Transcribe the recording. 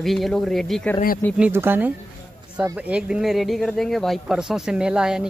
अभी ये लोग रेडी कर रहे हैं अपनी अपनी दुकानें, सब एक दिन में रेडी कर देंगे भाई। परसों से मेला है, यानी।